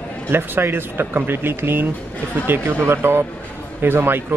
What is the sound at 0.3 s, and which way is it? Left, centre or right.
A man's voice, right.